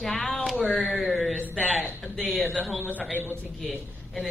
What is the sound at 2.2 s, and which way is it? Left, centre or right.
Speech, left.